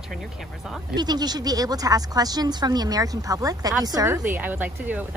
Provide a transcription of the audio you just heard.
Turn your cameras off. Do you think you should be able to ask questions from the American public that you serve? Absolutely. I would like to do it.